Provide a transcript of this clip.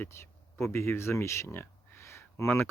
Побігів заміщення. У мене.